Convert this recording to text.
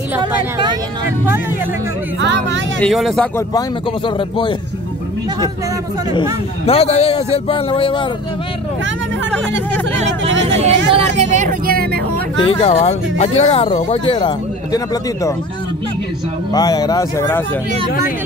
Y los panes rellenos. El pollo y el recaldito. Ah, vaya. Y yo le saco el pan y me como solo el repollo. Mejor le damos solo el pan. No, está bien, así el pan le voy a llevar. No, mejor dígales que solamente le vendo el dólar de berro, lleve mejor. Sí, cabal. Aquí le agarro, cualquiera. ¿Tiene platito? Vaya, gracias, gracias.